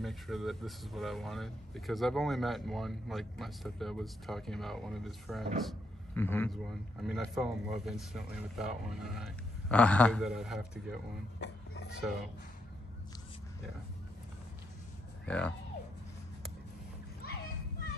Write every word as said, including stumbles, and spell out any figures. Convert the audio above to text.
Make sure that this is what I wanted, because I've only met one, like my stepdad was talking about, one of his friends Mm-hmm. owns one. I mean, I fell in love instantly with that one, and I Uh-huh. knew that I'd have to get one. So, yeah. Yeah.